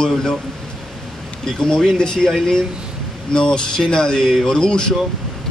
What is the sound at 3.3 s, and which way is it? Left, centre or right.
A man's voice, left.